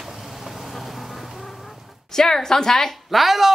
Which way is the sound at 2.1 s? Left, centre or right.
Centre.